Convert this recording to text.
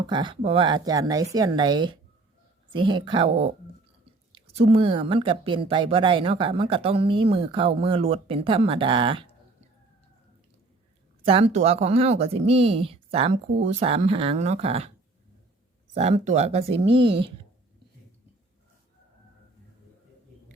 ค่ะบ่ว่าอาจารย์ใดเซียนใด สิให้เข้า ซุมือมันก็เปลี่ยนไปบ่ได้เนาะค่ะ มันก็ต้องมีมือเข้ามือหลุดเป็นธรรมดา สามตัวของเฮาก็สิมีสามคู่สามหางเนาะค่ะ สามตัวก็สิมี